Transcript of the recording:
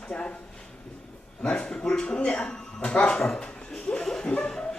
Дядь. Знаєш, що таке курочка? Ні. Какашка.